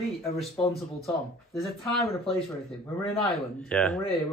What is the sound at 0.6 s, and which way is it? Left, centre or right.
Speech, centre.